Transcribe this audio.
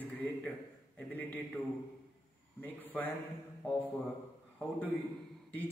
Great ability to make fun of how to teach.